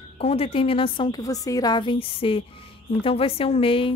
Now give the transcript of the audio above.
Com determinação que você irá vencer. Então vai ser um mês.